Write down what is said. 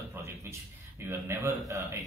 Project, which we were never